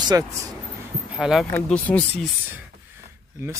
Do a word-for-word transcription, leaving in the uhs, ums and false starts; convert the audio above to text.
سبعة بحالها بحال مئتين وستة، نفس.